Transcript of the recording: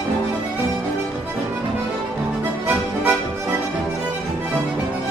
(no speech)